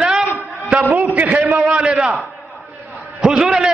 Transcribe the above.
تبوک کې خیمه والے دا. حضور علیہ۔